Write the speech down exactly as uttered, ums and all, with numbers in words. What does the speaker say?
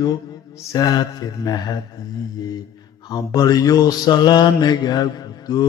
Saatir mahadiye, hambalyo salaanaga gudo.